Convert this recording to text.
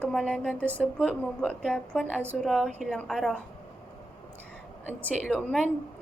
Kemalangan tersebut membuatkan Puan Azura hilang arah. Encik Luqman.